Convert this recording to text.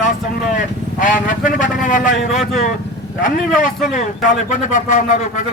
రాష్ట్రంలో ఆ నొక్కని బటన్ వల్ల ఈ రోజు అన్ని వ్యవస్థలు చాలా ఇబ్బంది పడతా ఉన్నారు ప్రజలు.